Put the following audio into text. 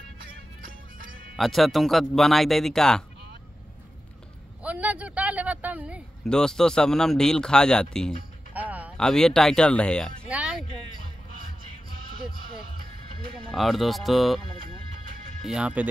अच्छा तुमका बनाई दे दी का? ओन्ना जुटा लेबा तब ने। दोस्तों शबनम ढील खा जाती हैं। अब ये टाइटल रहे यार। नहीं। और दोस्तों यहाँ पे।